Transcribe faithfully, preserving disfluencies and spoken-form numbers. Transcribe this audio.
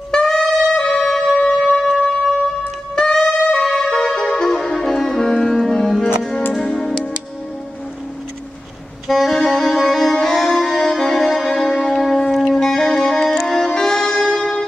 (no speech)